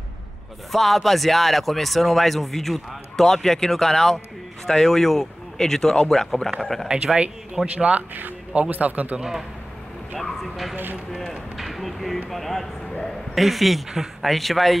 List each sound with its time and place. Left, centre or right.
0.7 s speech: centre
8.6 s a man's voice: right
10.1 s speech: centre
11.5 s a sound: centre
12.3 s speech: centre